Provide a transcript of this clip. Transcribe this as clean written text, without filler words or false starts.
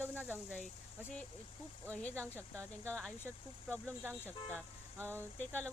लग्न जावंक जाय, अशें खूब हें जावंक शकता. तांकां आयुश्यांत खूब प्रॉब्लम जावंक शकता. तेका लागून.